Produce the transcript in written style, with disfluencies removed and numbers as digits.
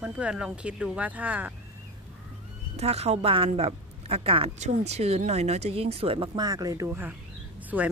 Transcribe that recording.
เพื่อนๆลองคิดดูว่าถ้าเขาบานแบบอากาศชุ่มชื้นหน่อยเนาะจะยิ่งสวยมากๆเลยดูค่ะ สวย